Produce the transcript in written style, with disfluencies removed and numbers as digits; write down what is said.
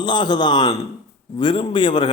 அல்லாஹுதான் விரும்பியவர்கள்.